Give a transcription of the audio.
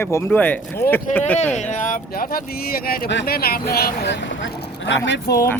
ผมด้วย โอเคนะครับ เดี๋ยวถ้าดียังไงเดี๋ยวผมแนะนำนะครับผม นะครับเม็ดโฟม